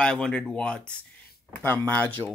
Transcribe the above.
500 watts per module.